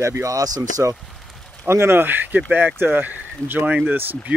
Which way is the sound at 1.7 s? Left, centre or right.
Right.